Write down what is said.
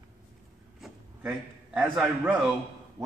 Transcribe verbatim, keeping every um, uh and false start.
Okay, as I row,